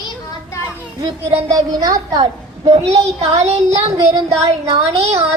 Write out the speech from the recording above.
ஆத்தாள் என்று பிறந்த வினாத்தாள், வெள்ளை தாளெல்லாம் வெறுந்தாள் நானே.